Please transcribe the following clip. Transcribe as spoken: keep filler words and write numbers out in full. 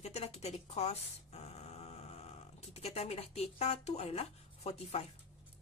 Katalah kita ada cos, uh, kita kata ambil lah theta tu adalah empat puluh lima.